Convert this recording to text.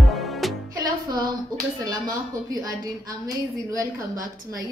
Hello fam, uko salama? Hope you are doing amazing. Welcome back to my